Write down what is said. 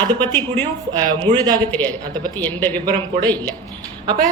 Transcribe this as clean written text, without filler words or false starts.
அதை பற்றி கூடயும் முழுதாக தெரியாது. அதை பற்றி எந்த விபரம் கூட இல்லை. அப்போ.